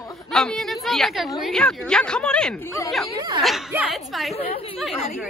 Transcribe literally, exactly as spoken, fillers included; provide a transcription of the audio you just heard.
Um, I mean, it's not yeah, like I've waited here yeah, yeah, come on in. Yeah. Yeah, yeah, it's fine. It's fine.